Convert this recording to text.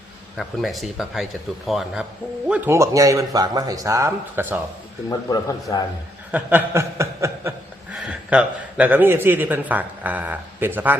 ครับคุณแม่ศรีประภัยจตุพรครับโอ้ยถุงบักใหญ่มันฝากมาให้3กระสอบ เป็นมัดบุรพันธ์สาร ครับแล้วก็มี FC ที่เพิ่นฝากเป็นสะพาน